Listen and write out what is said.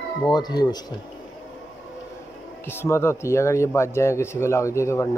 बहुत ही मुश्किल। किस्मत होती है अगर ये बच जाए, किसी को लग जाए तो, वरना।